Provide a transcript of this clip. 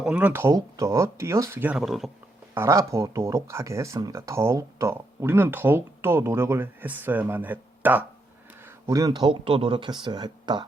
오늘은 더욱더 띄어쓰기 알아보도록 하겠습니다. 더욱더. 우리는 더욱더 노력을 했어야만 했다. 우리는 더욱더 노력했어야 했다.